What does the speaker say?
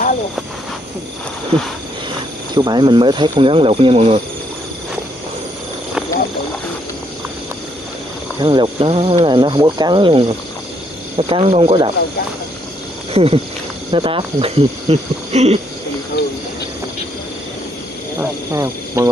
Chú Bảy mình mới thấy con rắn lục nha mọi người. Rắn lục đó là nó không có cắn nha mọi người. Nó cắn nó không có độc. Nó táp. Mọi người.